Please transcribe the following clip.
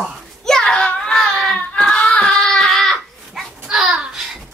Yeah!